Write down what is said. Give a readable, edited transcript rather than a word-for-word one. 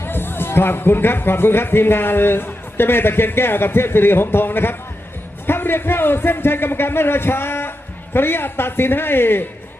ขอบคุณครับขอบคุณครับทีมงานเจ้าแม่ตะเคียนแก้วกับเทพศิริหงส์ทองนะครับ ถ้าเรียกเข้าเส้นชัยกรรมการไม่รอช้าขออนุญาตตัดสินให้